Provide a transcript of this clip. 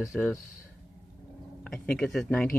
This is, I think it says 19.